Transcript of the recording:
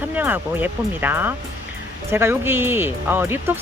선명하고 예쁩니다. 제가 여기 립톱.